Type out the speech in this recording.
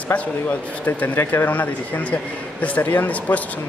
Espacio, digo, usted tendría que haber una dirigencia. ¿Estarían dispuestos en